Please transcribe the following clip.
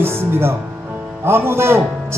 있습니다. 아무도.